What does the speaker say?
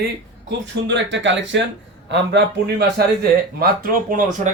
খুব সুন্দর একটা কালেকশন। আমরা পূর্ণিমা শাড়িতে মাত্র 1500 টাকা।